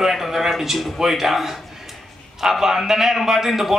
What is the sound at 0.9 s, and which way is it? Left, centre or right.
A man's voice, centre.